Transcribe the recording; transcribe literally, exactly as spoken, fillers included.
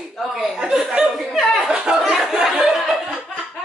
Okay. I just like okay.